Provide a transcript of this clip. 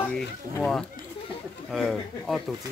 Kuv muaj ob tug txiv.